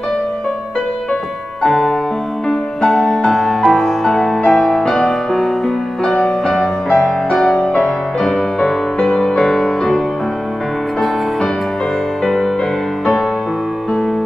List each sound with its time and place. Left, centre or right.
1.6 s music: centre
7.3 s music: centre
7.6 s music: centre
8.2 s music: centre